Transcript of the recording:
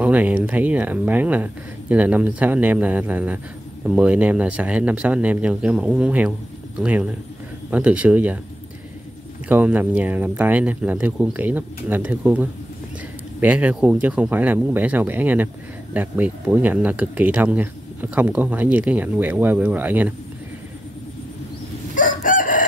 Mẫu này em thấy là em bán là như là 5 6 anh em là 10 anh em là xài hết 5 6 anh em cho cái mẫu móng heo, con heo này bán từ xưa giờ. Con làm nhà làm tay anh em, làm theo khuôn kỹ lắm, làm theo khuôn á, bẻ ra khuôn chứ không phải là muốn bẻ sao bẻ nha anh em. Đặc biệt mũi ngạnh là cực kỳ thông nha, nó không có phải như cái ngạnh quẹo qua quẹo lại nha anh em.